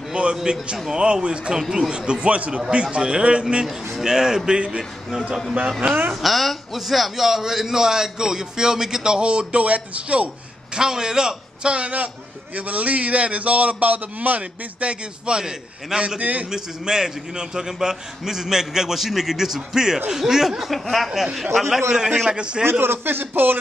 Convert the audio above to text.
Boy, Big Chew gonna always come through. The voice of the beach, you heard me? Yeah, baby. You know what I'm talking about, huh? Huh? What's up? You already know how it go. You feel me? Get the whole dough at the show. Count it up. Turn it up. You believe that it's all about the money. Bitch think it's funny. Yeah. And I'm looking for Mrs. Magic. You know what I'm talking about? Mrs. Magic, got what she make it disappear. I like that hang like a sandal. We throw the fishing pole.